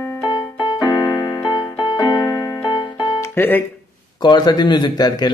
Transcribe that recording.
हे एक कॉर्डसाठी म्युझिक तयार केलं.